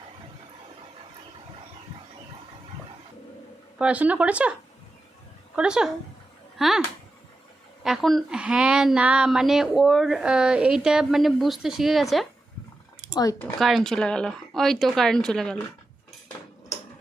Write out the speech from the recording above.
পড়াশোনা করেছো? করেছো? হ্যাঁ, এখন হ্যাঁ না মানে ওর এইটা মানে বুঝতে শিখে গেছে। ওই তো কারেন্ট চলে গেল, ওই তো কারেন্ট চলে গেল।